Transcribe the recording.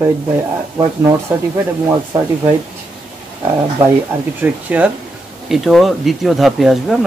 By work not certified এবং work certified by architecture, এটাও দ্বিতীয় ধাপে আসবে। আমরা।